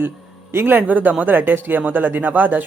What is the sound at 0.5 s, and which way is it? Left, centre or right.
Speech, right.